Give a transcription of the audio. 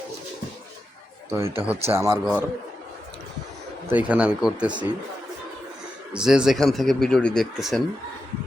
তো এটা হচ্ছে আমার ঘর। তো এখানে আমি করতেছি। যে যেখান থেকে ভিডিওটি দেখতেছেন।